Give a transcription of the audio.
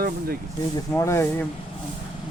ഈ ജിസ്മോളെ ഈ.